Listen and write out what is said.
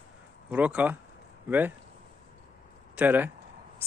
Roka ve tere.